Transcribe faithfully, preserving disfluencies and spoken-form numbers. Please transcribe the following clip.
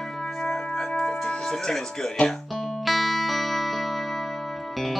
fifteen was good. fifteen was good, yeah.